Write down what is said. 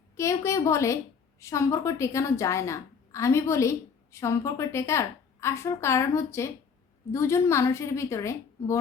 কেউ কেউ বলে সম্পর্ক টেকানো যায় না। আমি বলি সম্পর্ক টেকার আসল কারণ হচ্ছে দুজন মানুষের ভিতরে।